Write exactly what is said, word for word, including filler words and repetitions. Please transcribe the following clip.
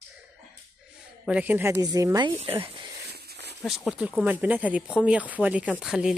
ولكن هذه زيماي. باش قلت لكم البنات، هذه première fois اللي كنتخلي.